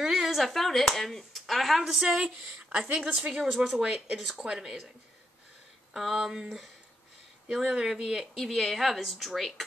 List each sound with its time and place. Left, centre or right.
0.0 s speech: centre
2.0 s speech: centre
2.7 s a woman's voice: right
3.2 s a woman's voice: right
5.9 s speech: centre
6.3 s a woman's voice: centre
8.4 s a woman's voice: centre